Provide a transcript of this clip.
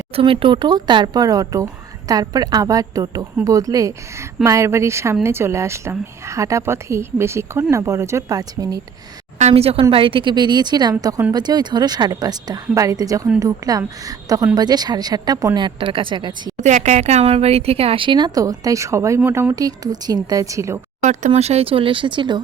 প্রথমে টোটো, তারপর অটো, তারপর আবার টোটো বদলে মায়ের বাড়ির সামনে চলে আসলাম। হাঁটা পথেই বেশিক্ষণ না, বড়জোর 5 মিনিট। আমি যখন বাড়ি থেকে বেরিয়েছিলাম তখন বাজে ওই ধরো 5:30। বাড়িতে যখন ঢুকলাম তখন বাজে 7:30, 7:45টার কাছাকাছি। তো একা একা আমার বাড়ি থেকে আসি না তো, তাই সবাই মোটামুটি একটু চিন্তায় ছিল। কর্তামশাই চলে এসেছিল।